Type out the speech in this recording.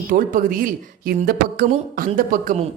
தோள் பகுதியில் இந்த பக்கமும் அந்த பக்கமும்.